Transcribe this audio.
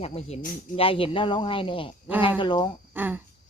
อยากมาเห็นยายเห็นแล้วร้องไห้แน่ยังไงก็ร้อง อ่า